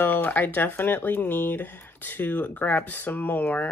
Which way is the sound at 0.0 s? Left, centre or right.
Left.